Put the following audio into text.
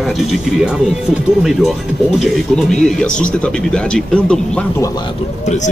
De criar um futuro melhor, onde a economia e a sustentabilidade andam lado a lado.